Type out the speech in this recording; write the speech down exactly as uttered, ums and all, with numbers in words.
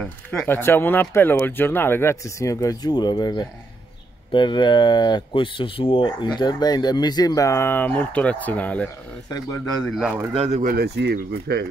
Cioè, Facciamo un appello col giornale, grazie signor Gargiulo per, per eh, questo suo intervento e mi sembra molto razionale. Stai guardate là, guardate quelle siepi, cioè,